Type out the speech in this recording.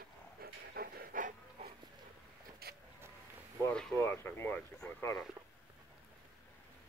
Бархашек, мальчик мой, хорошо.